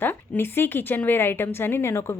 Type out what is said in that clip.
Nissy kitchen ware items అని నేను ఒక